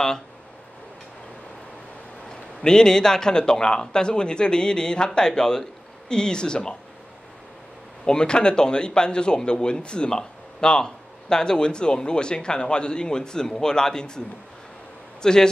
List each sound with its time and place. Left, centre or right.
2.2 s a man's voice: centre
8.0 s a man's voice: left
15.2 s speech: centre